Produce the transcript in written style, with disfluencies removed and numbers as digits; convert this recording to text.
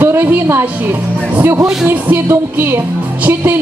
Дорогі наші, сьогодні всі думки вчителі.